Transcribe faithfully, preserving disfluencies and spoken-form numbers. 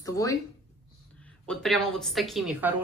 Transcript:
Твой. Вот прямо вот с такими хорошими.